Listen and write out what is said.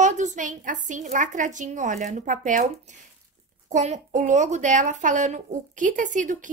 Todos vêm assim, lacradinho, olha, no papel, com o logo dela falando o que tecido que